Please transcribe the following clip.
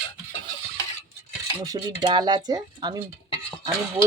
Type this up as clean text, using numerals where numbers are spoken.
মুসুরির ডাল আছে। আমি আমি।